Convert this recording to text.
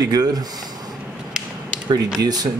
Pretty good, pretty decent.